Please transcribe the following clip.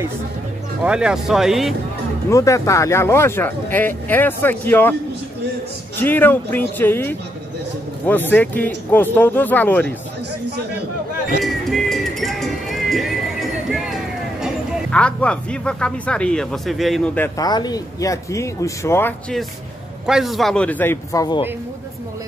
Olha só aí no detalhe, a loja é essa aqui, ó. Tira o print aí, você que gostou dos valores. Água Viva Camisaria, você vê aí no detalhe. E aqui os shorts. Quais os valores aí, por favor? Bermudas, moletom.